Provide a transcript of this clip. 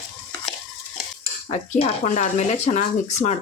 ಅಕ್ಕಿ ಹಾಕ್ಕೊಂಡಾದ್ಮೇಲೆ ಚೆನ್ನಾಗಿ ಮಿಕ್ಸ್.